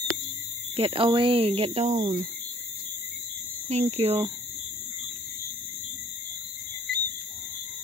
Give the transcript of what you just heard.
Get away, get down. Thank you.